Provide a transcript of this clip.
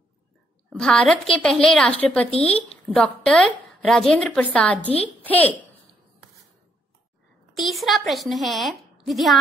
भारत के पहले राष्ट्रपति डॉक्टर राजेंद्र प्रसाद जी थे। तीसरा प्रश्न है,